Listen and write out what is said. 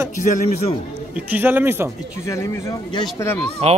250 ming so'm. 250 ming so'm. 250 ming so'm gelish beramiz.